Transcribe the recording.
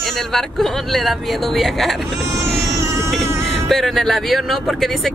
En el barco le da miedo viajar. Pero en el avión no, porque dice